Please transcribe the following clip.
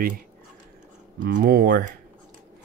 More.